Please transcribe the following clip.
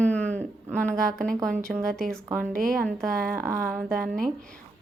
మునగాకుని కొంచెంగా తీసుకోండి. అంత దాన్ని.